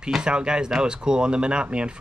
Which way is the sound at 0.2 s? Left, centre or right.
Right.